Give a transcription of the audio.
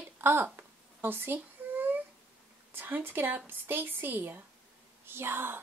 Up. Chelsea. Time to get up. Stacy. Yeah.